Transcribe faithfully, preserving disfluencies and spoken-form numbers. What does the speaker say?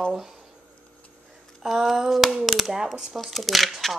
Oh, that was supposed to be the top.